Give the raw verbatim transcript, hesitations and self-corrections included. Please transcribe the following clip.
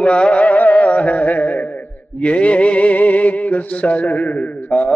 है, ये एक सर था।